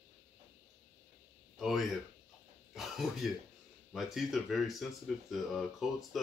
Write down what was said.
Oh yeah. Oh yeah. My teeth are very sensitive to cold stuff.